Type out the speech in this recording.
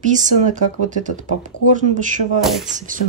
Описано, как вот этот попкорн вышивается. Все.